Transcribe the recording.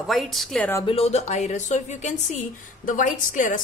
White sclera below the iris. So if you can see the white sclera.